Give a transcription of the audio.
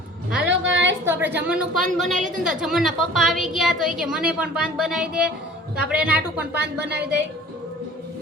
હાલો guys, તો આપણે જમણનું પાન બનાવી લીધું ને તો જમણના પપ્પા આવી ગયા, તો એ કે મને પણ પાન બનાવી દે, તો આપણે એના આટું પણ પાન બનાવી દઈ.